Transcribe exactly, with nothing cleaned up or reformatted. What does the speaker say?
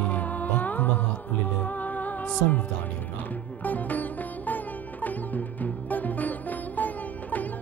බක් මහ උළෙල සංවිධානය වුණා.